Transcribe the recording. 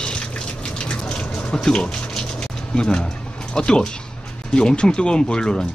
아, 뜨거워. 이거잖아. 아, 뜨거워. 이게 엄청 뜨거운 보일러라니까.